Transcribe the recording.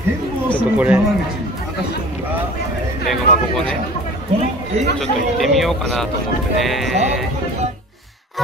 ちょっとこれ、ベゴマここね、ちょっと行ってみようかなと思ってね。